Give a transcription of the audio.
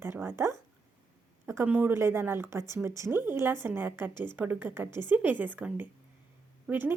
తర్వాత ఒక 3 లేదా 4 పచ్చిమిర్చిని ఇలా సన్నగా కట్ చేసి పొడుగ్గా కట్ చేసి వేసేసుకోండి. వీటిని